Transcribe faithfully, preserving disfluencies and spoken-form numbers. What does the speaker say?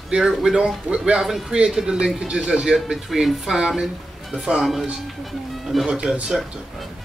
There, we don't, we, we haven't created the linkages as yet between farming, the farmers, and the hotel sector.